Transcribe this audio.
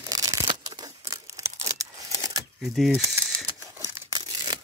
It is.